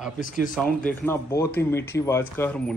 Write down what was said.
आप इसकी साउंड देखना, बहुत ही मीठी आवाज़ का हारमोनियम।